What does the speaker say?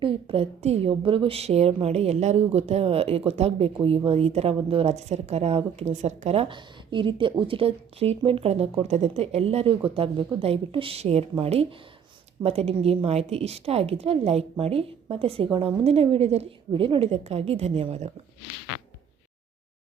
ಪ್ರತಿಯೊಬ್ಬರಿಗೂ ಶೇರ್ ಮಾಡಿ, ಎಲ್ಲರಿಗೂ ಗೊತ್ತಾಗಬೇಕು ಈ ಥರ ಒಂದು ರಾಜ್ಯ ಸರ್ಕಾರ ಹಾಗೂ ಕೇಂದ್ರ ಸರ್ಕಾರ ಈ ರೀತಿಯ ಉಚಿತ ಟ್ರೀಟ್ಮೆಂಟ್ಗಳನ್ನು ಕೊಡ್ತಾಯಿದೆ ಅಂತ ಎಲ್ಲರಿಗೂ ಗೊತ್ತಾಗಬೇಕು. ದಯವಿಟ್ಟು ಶೇರ್ ಮಾಡಿ. ಮತ್ತು ನಿಮಗೆ ಮಾಹಿತಿ ಇಷ್ಟ ಆಗಿದ್ದರೆ ಲೈಕ್ ಮಾಡಿ. ಮತ್ತು ಸಿಗೋಣ ಮುಂದಿನ ವೀಡಿಯೋದಲ್ಲಿ. ವಿಡಿಯೋ ನೋಡಿದ್ದಕ್ಕಾಗಿ ಧನ್ಯವಾದಗಳು.